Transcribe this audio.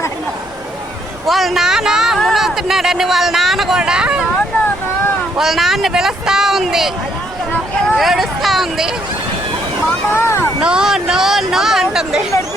వాళ్ళ నాన్న మునుగుతున్నాడని వాళ్ళ నాన్న కూడా వాళ్ళ నాన్న పిలుస్తా ఉంది, ఏడుస్తా ఉంది. No no no అంటుంది.